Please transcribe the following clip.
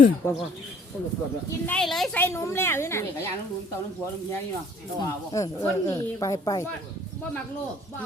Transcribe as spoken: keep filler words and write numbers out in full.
บ่บ่ กินได้เลยใส่นมแล้วนี่น่ะ ขยะน้ำลุมเตาน้ำผัวน้ำเฮียนี่เนาะตัวว่า เออเออเออไปไป บ่มักโลภบ่